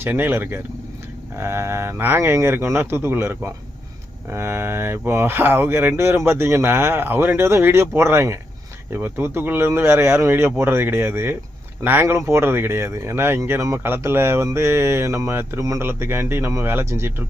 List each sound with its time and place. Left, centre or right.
0.0 s speech: right